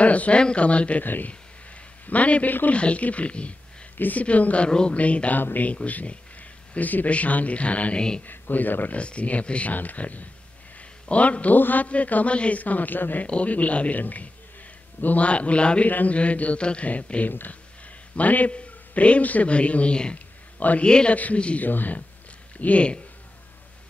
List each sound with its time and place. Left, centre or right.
0.0 s a man's voice: left
1.0 s a man's voice: left
2.0 s a man's voice: left
3.9 s a man's voice: left
4.6 s a man's voice: centre
5.4 s a man's voice: left
5.7 s a man's voice: left
8.3 s a man's voice: left
8.9 s a man's voice: left
13.3 s a man's voice: left
20.5 s speech: left
20.8 s a man's voice: centre
21.6 s a man's voice: left
22.6 s a man's voice: left